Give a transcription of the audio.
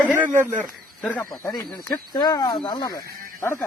ತಿರ್ಗಪ್ಪ ತಡಿ, ನಿನ್ ಸಿಟ್ಟು ಅದಲ್ಲದ ತಡ್ಕ.